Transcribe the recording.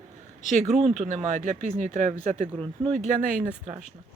Ще й ґрунту немає, для пізньої треба взяти ґрунт. Ну і для неї не страшно.